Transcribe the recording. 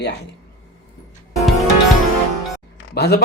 आहे. भाजपा.